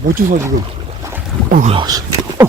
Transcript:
못 주워 지금. 어이구야, 씨.